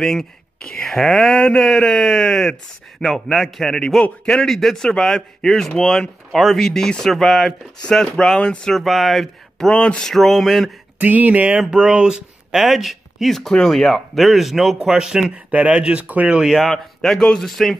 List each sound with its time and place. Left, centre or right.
0.0 s speech: centre
4.5 s speech: centre
7.1 s speech: centre
8.7 s speech: centre
9.7 s speech: centre
10.0 s speech: centre
11.0 s speech: right
11.7 s speech: centre
15.5 s speech: right
16.3 s speech: centre
16.6 s speech: centre